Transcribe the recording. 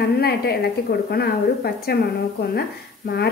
നന്നായിട്ട് ഇളക്കി കൊടുക്കണം. ആ ഒരു പച്ച മണമൊക്കെ ഒന്ന് മാറി.